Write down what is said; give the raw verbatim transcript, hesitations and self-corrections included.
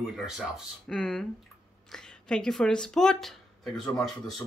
Do it ourselves. Mm. Thank you for the support. Thank you so much for the support.